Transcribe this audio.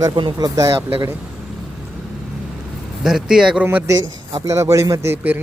पण उपलब्ध आहे आपल्याकडे. धरती ॲग्रोमध्ये आपल्याला बळीमध्ये पेरणी.